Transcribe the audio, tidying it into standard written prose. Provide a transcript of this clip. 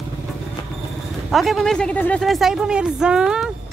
Oke pemirsa, kita sudah selesai pemirsa.